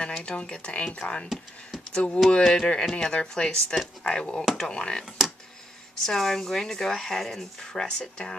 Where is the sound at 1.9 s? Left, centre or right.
Centre.